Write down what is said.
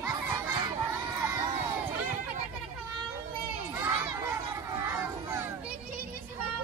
छाल फटक रखवाऊं मैं। पिट्ठी पिसवाऊं।